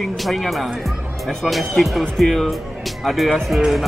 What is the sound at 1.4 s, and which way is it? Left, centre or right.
Speech, centre.